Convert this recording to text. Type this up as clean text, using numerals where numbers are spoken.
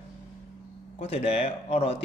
Có thể để order.